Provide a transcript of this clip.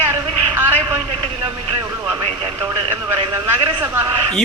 അറിവിൽ 6.8 കിലോമീറ്ററേ ഉള്ളൂ ആ തോട് എന്ന് പറയുന്നത്. നഗരസഭ.